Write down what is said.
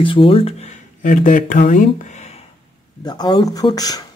Volt at that time. The output